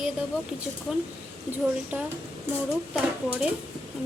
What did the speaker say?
দিয়ে দেবো। কিছুক্ষণ ঝোলটা মরুক, তারপরে।